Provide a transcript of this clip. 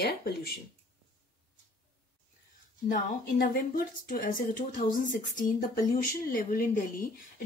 Air pollution. Now, in November 2016, the pollution level in Delhi, it